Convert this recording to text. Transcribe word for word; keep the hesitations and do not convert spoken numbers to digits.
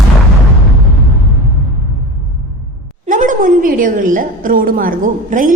നമ്മുടെ മുൻ വീഡിയോകളിൽ റോഡ് മാർഗവും റെയിൽ